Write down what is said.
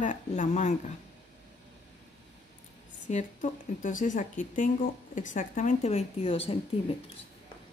La manga, ¿cierto? Entonces aquí tengo exactamente 22 centímetros.